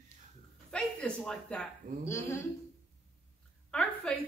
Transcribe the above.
Faith is like that. Mm-hmm. Our faith